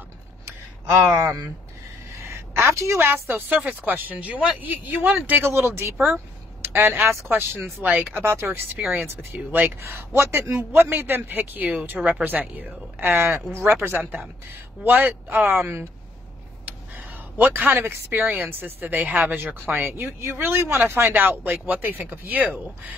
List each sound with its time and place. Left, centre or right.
2.1 s a sound: right
3.1 s speech: right
5.4 s speech: right
8.2 s speech: right
13.8 s speech: right
16.6 s a sound: right
18.3 s speech: right
22.4 s speech: right